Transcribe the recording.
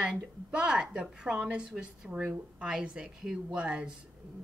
But the promise was through Isaac, who was